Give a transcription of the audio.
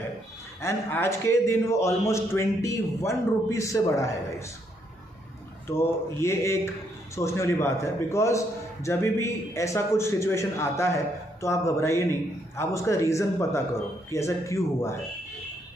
And आज के दिन वो ऑलमोस्ट 21 रुपीज़ से बढ़ा है गाइस। तो ये एक सोचने वाली बात है, because जब भी ऐसा कुछ सिचुएशन आता है तो आप घबराइए नहीं, आप उसका रीज़न पता करो कि ऐसा क्यों हुआ है।